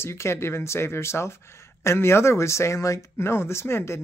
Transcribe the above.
You can't even save yourself. And the other was saying, like, no, this man did